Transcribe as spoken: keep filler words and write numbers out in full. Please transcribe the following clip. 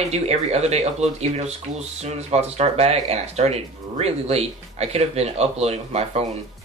I do every other day uploads, even though school soon is about to start back, and I started really late. I could have been uploading with my phone.